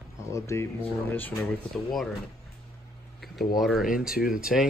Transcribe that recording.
I'll update more on this whenever we put the water in it. Got the water into the tank.